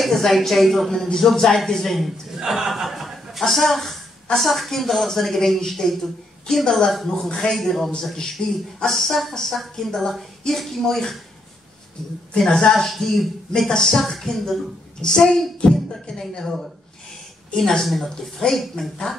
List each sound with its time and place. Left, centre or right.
0.1 s speech: centre
0.9 s speech: centre
2.0 s a man's voice: centre
7.5 s speech: centre
8.4 s speech: left
8.8 s speech: centre
12.4 s a man's voice: centre
12.7 s speech: centre